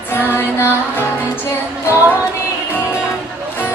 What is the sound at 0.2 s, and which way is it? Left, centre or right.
Female singing, left.